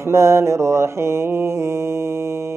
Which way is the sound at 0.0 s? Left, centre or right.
Right.